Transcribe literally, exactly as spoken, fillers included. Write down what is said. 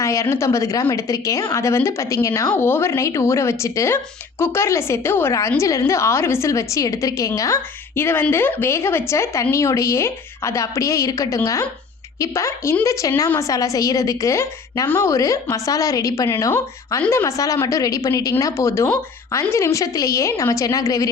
நான் இரநூத்தம்பது கிராம் எடுத்திருக்கேன். அதை வந்து பார்த்திங்கன்னா ஓவர் நைட் ஊற வச்சுட்டு குக்கரில் சேர்த்து ஒரு அஞ்சுலேருந்து ஆறு விசில் வச்சு எடுத்திருக்கேங்க. இதை வந்து வேக வச்ச தண்ணியோடையே அது அப்படியே இருக்கட்டுங்க. இப்போ இந்த சென்னா மசாலா செய்கிறதுக்கு நம்ம ஒரு மசாலா ரெடி பண்ணணும். அந்த மசாலா மட்டும் ரெடி பண்ணிட்டிங்கன்னா போதும். அஞ்சு நிமிஷத்துலேயே நம்ம சென்னா கிரேவி.